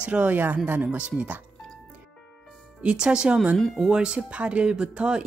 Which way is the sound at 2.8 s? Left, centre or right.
Centre.